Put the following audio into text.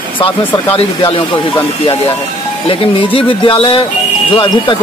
साथ में सरकारी विद्यालयों को भी बंद किया गया है, लेकिन निजी विद्यालय जो अभी तक।